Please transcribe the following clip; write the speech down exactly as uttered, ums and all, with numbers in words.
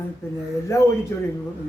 പിന്നെ എല്ലാ ഓഡിറ്റോറിയങ്ങളും.